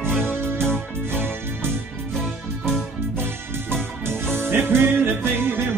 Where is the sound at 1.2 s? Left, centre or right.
Right.